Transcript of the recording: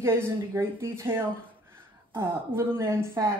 He goes into great detail. Little known fact.